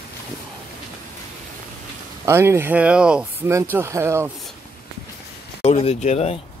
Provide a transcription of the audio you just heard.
I need health, mental health. Go to the Jedi.